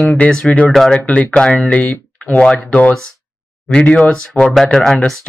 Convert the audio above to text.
This video directly, kindly watch those videos for better understanding.